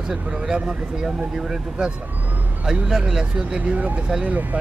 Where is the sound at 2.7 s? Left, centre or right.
Centre.